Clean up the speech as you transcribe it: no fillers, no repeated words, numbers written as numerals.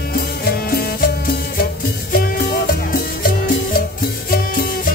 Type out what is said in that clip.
(no speech)